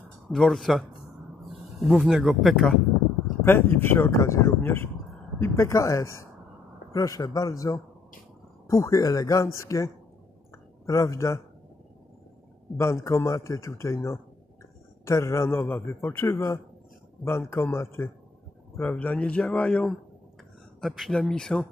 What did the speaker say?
Dworca głównego PKP i przy okazji również i PKS. Proszę bardzo, puchy eleganckie, prawda? Bankomaty tutaj, no, Terranowa wypoczywa, bankomaty, prawda, nie działają, a przynajmniej są.